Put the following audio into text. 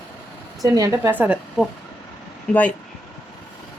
சரி, நீ என்கிட்ட பேசாத, போ, பாய்.